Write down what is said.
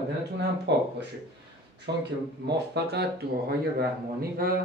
بدنتون هم پاک باشه، چون که ما فقط دعاهای رحمانی و.